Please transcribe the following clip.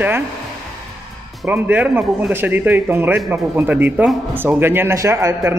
Siya. From there, mapupunta siya dito. Itong red mapupunta dito. So, ganyan na siya.